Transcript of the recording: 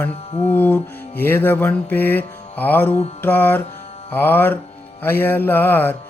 ஊர் ஏதவன் பேர் ஆரூற்றார் ஆர் அயலார்.